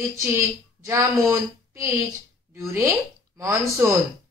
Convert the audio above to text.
Lychee, jamun, peach during monsoon.